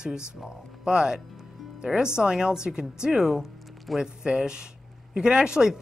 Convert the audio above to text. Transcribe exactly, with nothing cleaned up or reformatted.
Too small. But there is something else you can do with fish. You can actually